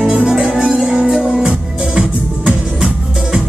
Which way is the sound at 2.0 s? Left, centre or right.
Right.